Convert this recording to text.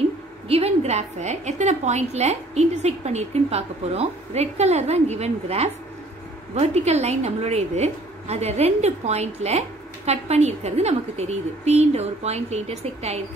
Given கிராஃபை எத்தனை பாயிண்ட்ல intersect பண்ணியிருக்குன்னு பார்க்க போறோம். ரெட் கலர் தான் given graph, vertical line நம்மளுடைய இது. அதை ரெண்டு பாயிண்ட்ல கட் பண்ணி இருக்கிறது நமக்கு தெரியுது. பீன்ற ஒரு பாயிண்ட்ல இன்டர்செக்ட் ஆயிருக்கு.